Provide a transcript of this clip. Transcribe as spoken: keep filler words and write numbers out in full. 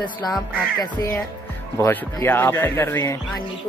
अस्सलाम, आप कैसे हैं? बहुत शुक्रिया, आप क्या कर रहे हैं? हाँ जी।